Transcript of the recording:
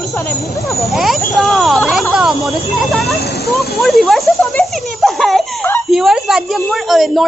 চোৱা নাই, মোকো চাব। একদম একদম, মধুস্মিতা শৰ্মা তোক মোৰ ভিউৱাৰ্ছে চবেই চিনি পায়। ভিউৱাৰ্ছ বাদ দিয়ক, মোৰ।